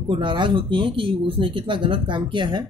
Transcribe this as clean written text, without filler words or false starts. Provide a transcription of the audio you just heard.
को नाराज़ होती हैं कि उसने कितना गलत काम किया है।